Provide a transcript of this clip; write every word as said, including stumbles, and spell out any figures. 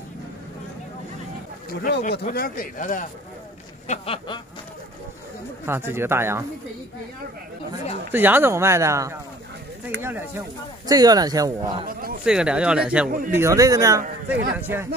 我说我头前给他的。看这几个大羊，这羊怎么卖的？这个要两千五，这个要两千五，这个两要两千五，里头这个呢？这个两千。